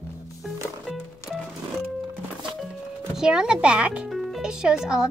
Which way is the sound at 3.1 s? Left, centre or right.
Centre.